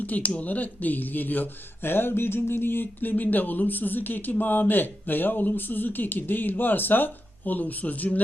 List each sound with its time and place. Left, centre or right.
0.0 s speech: left